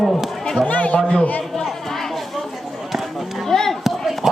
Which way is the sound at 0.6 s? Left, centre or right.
Left.